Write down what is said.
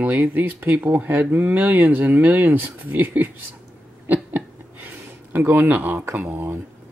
These people had millions and millions of views. I'm going, nah, come on.